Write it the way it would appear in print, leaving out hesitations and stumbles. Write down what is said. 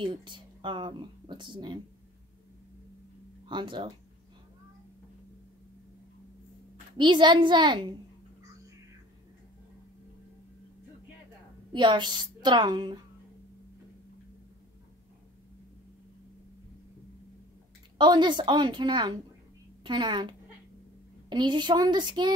Cute. What's his name? Hanzo. Be Zen Zen. We are strong. Oh, and this. Oh, and turn around. Turn around. I need to show him the skin.